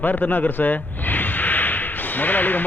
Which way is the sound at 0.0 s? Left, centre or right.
Left.